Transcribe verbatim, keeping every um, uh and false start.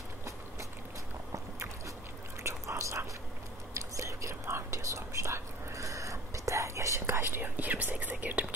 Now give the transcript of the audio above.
Çok fazla sevgilim var mı diye sormuşlar. Bir de yaşın kaç diyor. yirmi sekize girdim.